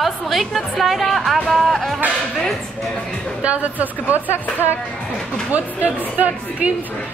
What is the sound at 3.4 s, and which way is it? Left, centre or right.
A woman's voice, right.